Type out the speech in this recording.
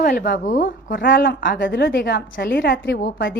బాబు? కుర్రాళ్ళం ఆ గదిలో దిగాం. చలి రాత్రి ఓ 10.